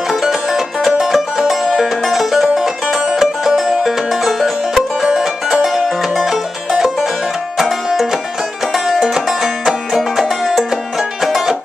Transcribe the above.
(no speech)